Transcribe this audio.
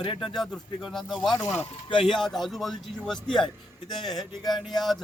पर्यटनाच्या दृष्टिकोनातून वाढ होणं किंवा ही आज आजूबाजूची जी वस्ती आहे तिथे हे ठिकाणी आज.